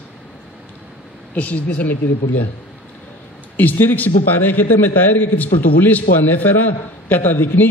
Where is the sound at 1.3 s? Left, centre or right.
Left.